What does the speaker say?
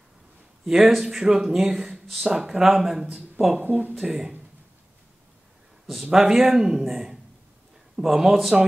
Jest wśród nich sakrament pokuty, zbawienny, bo mocą